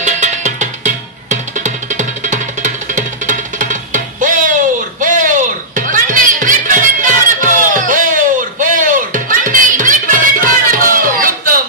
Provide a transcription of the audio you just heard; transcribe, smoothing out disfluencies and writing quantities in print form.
போர் போர் மண்ணை மீட்பதற்கான போர். போர் போர் மண்ணை மீட்பதற்கான போர். யுத்தம்.